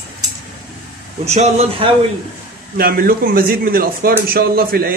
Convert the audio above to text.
وان شاء الله نحاول نعمل لكم مزيد من الأفكار ان شاء الله في الأيام.